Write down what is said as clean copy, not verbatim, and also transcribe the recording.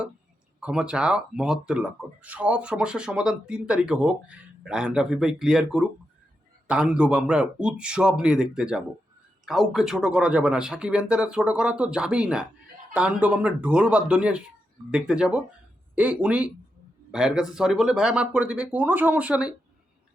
ক্ষমা চাওয়া মহত্বের লক্ষণ। সব সমস্যার সমাধান 3 তারিখে হোক, রায়হান রাফি ভাই ক্লিয়ার করুক। তাণ্ডব আমরা উৎসব নিয়ে দেখতে যাব, কাউকে ছোট করা যাবে না, সাকিব ছোট করা তো যাবেই না। তাণ্ডব আমরা ঢোল বাদ্য নিয়ে দেখতে যাব। এই উনি ভাইয়ের কাছে সরি বলে ভাইয়া মাফ করে দিবে, কোনো সমস্যা নেই।